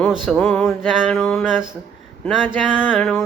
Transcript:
હું શું જાણું ન જાણું.